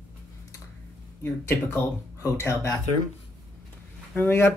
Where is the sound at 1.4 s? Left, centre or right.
Left.